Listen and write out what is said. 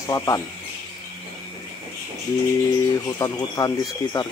Selatan. Di hutan-hutan di sekitar.